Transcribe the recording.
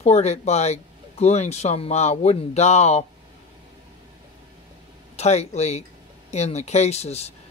Support it by gluing some wooden dowel tightly in the cases.